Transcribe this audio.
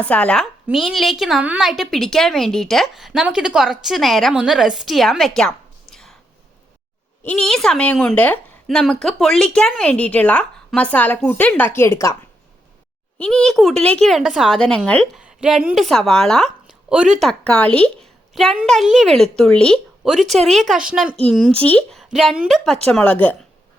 മസാല മീനിലേക്ക് നന്നായിട്ട് പിടിക്കാൻ വേണ്ടിയിട്ട് നമുക്കിത് കുറച്ച് നേരം ഒന്ന് റെസ്റ്റ് ചെയ്യാൻ വെക്കാം. ഇനി ഈ സമയം കൊണ്ട് നമുക്ക് പൊള്ളിക്കാൻ വേണ്ടിയിട്ടുള്ള മസാലക്കൂട്ട് ഉണ്ടാക്കിയെടുക്കാം. ഇനി ഈ കൂട്ടിലേക്ക് വേണ്ട സാധനങ്ങൾ 2 സവാള, 1 തക്കാളി, 2 അല്ലി വെളുത്തുള്ളി, ഒരു ചെറിയ കഷ്ണം ഇഞ്ചി, 2 പച്ചമുളക്.